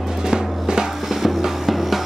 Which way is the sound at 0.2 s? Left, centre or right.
Centre.